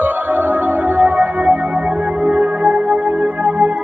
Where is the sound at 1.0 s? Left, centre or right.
Right.